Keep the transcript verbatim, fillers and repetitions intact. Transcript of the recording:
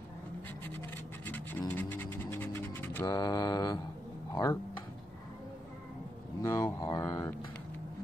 Mm, the harp? No harp.